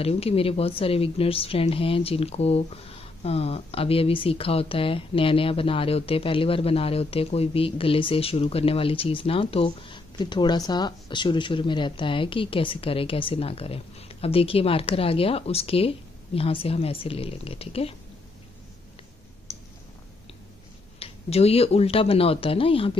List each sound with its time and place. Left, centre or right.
0.0 s speech: left
21.0 s speech: left